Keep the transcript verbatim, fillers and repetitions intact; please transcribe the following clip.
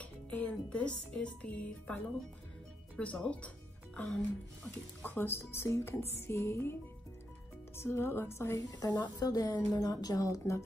And this is the final result. Um, I'll get close so you can see. This is what it looks like. They're not filled in, they're not gelled, nothing.